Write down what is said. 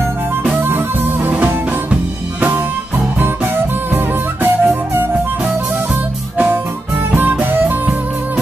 (no speech)